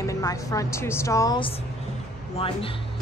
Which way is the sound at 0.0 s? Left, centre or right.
Centre.